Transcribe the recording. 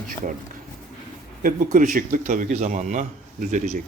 Çıkardık. Evet, bu kırışıklık tabii ki zamanla düzelecek.